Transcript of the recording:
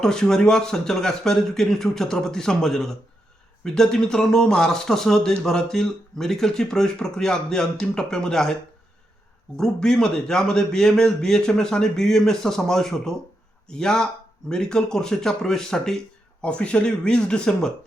Doctor Shivhari वाघ, संचालक, Aspire education institute, Chhatrapati Sambhajinagar. विद्यार्थी मित्रांनो, महाराष्ट्रासह देशभरातील मेडिकलची प्रवेश प्रक्रिया अगदी अंतिम टप्प्यामध्ये आहेत. ग्रुप बीमध्ये, ज्यामध्ये BMS, BHMS आणि BUMSचा समावेश होतो, या मेडिकल कोर्सेसच्या प्रवेशासाठी ऑफिशियली 20 डिसेंबर.